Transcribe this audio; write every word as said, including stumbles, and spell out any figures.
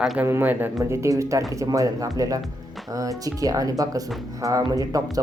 आगामी मैदान म्हणजे तेवीस तारखेच्या मैदानात आपल्याला अं, चिक्या आणि बकासूर हा म्हणजे टॉपचा.